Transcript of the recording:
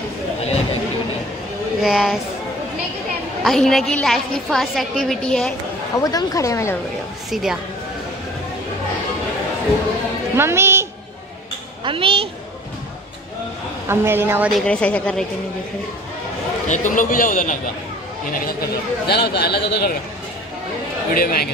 Yes, Alina की life की first activity है और वो तुम खड़े में लो वीडियो सीधा। मम्मी, अम्मी, अम्मी अलीना को देख रहे, सही से कर रहे कि नहीं देख रहे। नहीं, तुम लोग भी जाओ उधर ना, अलीना के साथ कर रहे जाना होता, अल्लाह उधर कर रहे वीडियो में आएंगे।